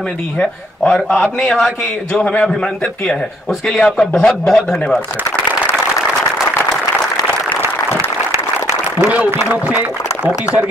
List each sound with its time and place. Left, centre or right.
0.4 s speech: centre
8.3 s applause: right
9.1 s a man's voice: right